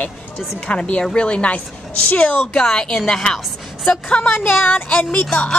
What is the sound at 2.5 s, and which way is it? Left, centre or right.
A woman's voice, centre.